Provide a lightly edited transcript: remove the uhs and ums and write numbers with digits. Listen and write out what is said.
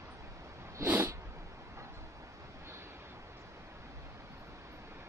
(no speech)